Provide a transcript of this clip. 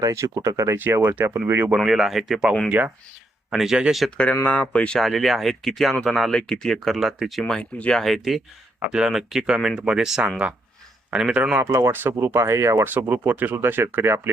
करायची, कुठं करायची, यावरती आपण व्हिडिओ बनवलेला आहे, ते पाहून घ्या. आणि ज्या ज्या शेतकऱ्यांना पैसे आलेले आहेत, किती अनुदान आलं, किती एकरला, त्याची माहिती जी आहे ती आपल्याला नक्की कमेंटमध्ये सांगा. आणि मित्रांनो, आपला व्हॉट्सअप ग्रुप आहे, या व्हॉट्सअप ग्रुपवरती सुद्धा शेतकरी आपले.